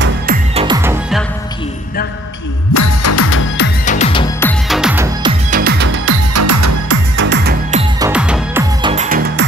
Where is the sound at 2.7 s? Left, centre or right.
Left.